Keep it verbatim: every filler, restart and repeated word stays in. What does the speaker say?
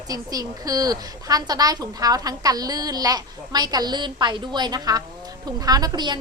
จริงๆ คือท่านจะได้ถุงเท้าทั้งกันลื่นและไม่กันลื่นไปด้วยนะคะ ถุงเท้านักเรียน